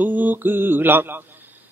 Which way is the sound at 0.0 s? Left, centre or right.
Right.